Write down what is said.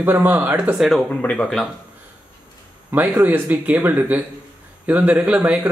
இப்போ நம்ம அடுத்த சைடை ஓப்பன் பண்ணி பார்க்கலாம். Micro USB cable இருக்கு. இது வந்து ரெகுலர் மைக்ரோ